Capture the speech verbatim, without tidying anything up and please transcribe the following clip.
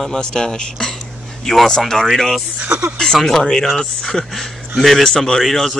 My mustache. You want some Doritos? Some Doritos? Maybe some burritos.